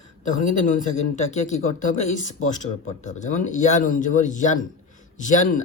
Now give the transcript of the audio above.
তখন কিন্তু নুন সাকিনটাকে কী করতে হবে? স্পষ্ট করে পড়তে হবে। যেমন ইয়া নুন জবর ইয়ান, ইয়ান।